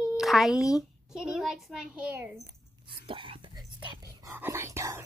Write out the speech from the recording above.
Kylie. Kitty likes my hair. Stop stepping on my toes.